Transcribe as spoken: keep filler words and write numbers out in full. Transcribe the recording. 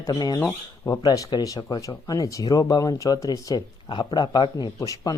તમે એનો વપરાશ કરી શકો છો. અને જીરો બાવન ચોત્રીસ છે, આપણા પાકની પુષ્પન.